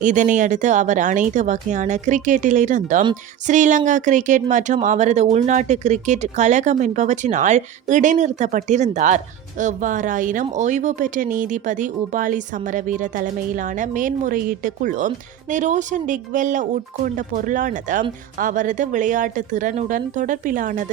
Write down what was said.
இதனையடுத்து அவர் அனைத்து வகையான கிரிக்கெட்டிலிருந்தும் ஸ்ரீலங்கா கிரிக்கெட் மற்றும் அவரது உள்நாட்டு கிரிக்கெட் கழகம் என்பவற்றினால் இடைநிறுத்தப்பட்டிருந்தார். எவ்வாறாயினும் ஓய்வு பெற்ற நீதிபதி உபாலி சமரவீர தலைமையிலான மேன்முறையீட்டு குழு நிரோஷன் டிக்வெல்ல உட்கொண்ட பொருளானது அவரது விளையாட்டு திறனுடன் தொடர்பிலானது.